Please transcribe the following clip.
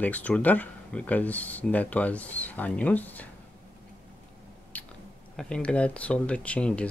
The extruder, because that was unused. I think that's all the changes.